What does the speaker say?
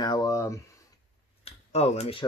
Now, oh, let me show